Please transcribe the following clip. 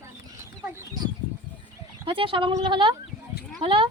হয়েছে, সব আঙুলগুলো হলো হলো।